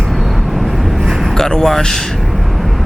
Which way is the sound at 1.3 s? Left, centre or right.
Centre.